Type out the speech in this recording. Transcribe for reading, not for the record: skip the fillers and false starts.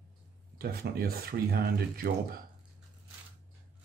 Definitely a three-handed job.